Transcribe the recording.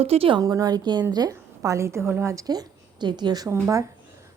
প্রতিটি অঙ্গনওয়াড়ি কেন্দ্রে পালিত হলো আজকে তৃতীয় সোমবার।